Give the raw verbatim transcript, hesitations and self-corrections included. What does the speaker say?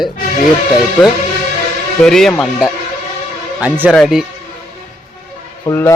கீர் type, பெரிய மண்டை, அஞ்சரை அடி ஃபுல்லாக.